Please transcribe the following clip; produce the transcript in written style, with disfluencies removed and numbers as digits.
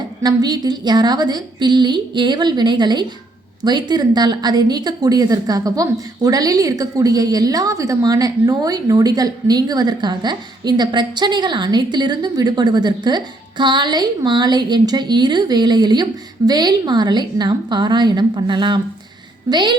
நம் வீட்டில் யாராவது பில்லி ஏவல் வினைகளை வைத்திருந்தால் அதை நீக்கக்கூடியதற்காகவும், உடலில் இருக்கக்கூடிய எல்லா விதமான நோய் நொடிகள் நீங்குவதற்காக, இந்த பிரச்சனைகள் அனைத்திலிருந்தும் விடுபடுவதற்கு காலை மாலை என்ற இரு வேளையிலையும் வேல்மாறலை நாம் பாராயணம் பண்ணலாம். வேல்.